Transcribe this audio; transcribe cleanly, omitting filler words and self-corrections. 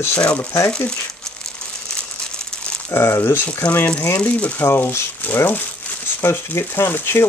This out of the package. This will come in handy because, well, it's supposed to get kind of chilly.